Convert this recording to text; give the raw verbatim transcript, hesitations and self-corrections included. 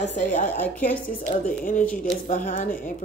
I say I, I catch this other energy that's behind it and